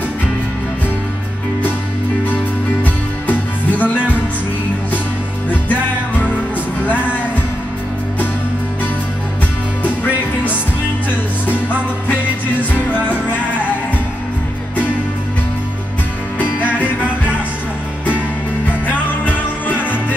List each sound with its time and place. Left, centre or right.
2.8 s music: left
12.7 s music: right
16.6 s music: right